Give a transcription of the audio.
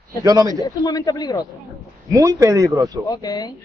Yo no me... Es sumamente peligroso. Muy peligroso. Ok.